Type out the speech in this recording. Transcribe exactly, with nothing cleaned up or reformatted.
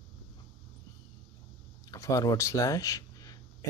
forward slash.